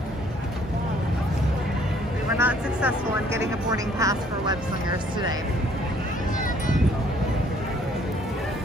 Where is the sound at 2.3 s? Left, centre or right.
Centre.